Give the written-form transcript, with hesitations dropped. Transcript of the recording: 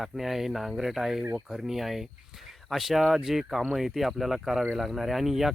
टाकणे आहे, नांगरट आहे, वखरणी आहे, अशा जे कामं आहे ते आपल्याला करावे लागणार आहे. आणि या